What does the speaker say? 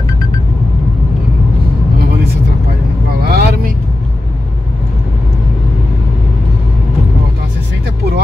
Olha a Vanessa atrapalhando com o alarme. Ó, tá 60 por hora.